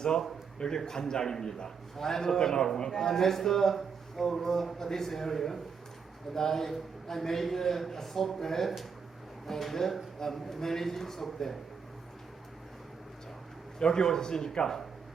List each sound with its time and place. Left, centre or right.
0.9 s a man's voice: left
13.7 s a man's voice: left